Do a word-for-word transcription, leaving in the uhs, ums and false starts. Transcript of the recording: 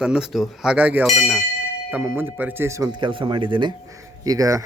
ಅನ್ನಿಸ್ತು. ಹಾಗಾಗಿ ಅವರನ್ನು ತಮ್ಮ ಮುಂದೆ ಪರಿಚಯಿಸುವಂಥ ಕೆಲಸ ಮಾಡಿದ್ದೇನೆ ಈಗ.